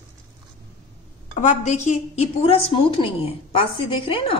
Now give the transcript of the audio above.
अब आप देखिए ये पूरा स्मूथ नहीं है, पास से देख रहे हैं ना।